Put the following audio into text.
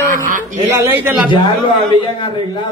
Es la ley de la... Ya lo habían arreglado.